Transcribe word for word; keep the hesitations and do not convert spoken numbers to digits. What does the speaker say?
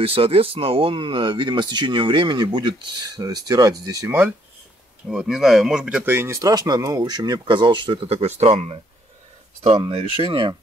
И, соответственно, он, видимо, с течением времени будет стирать здесь эмаль. Вот, не знаю, может быть, это и не страшно, но, в общем, мне показалось, что это такое странное, странное решение.